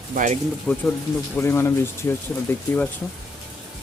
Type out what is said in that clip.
বাইরে কিন্তু প্রচুর পরিমাণে বৃষ্টি হচ্ছে, তো দেখতেই পাচ্ছ।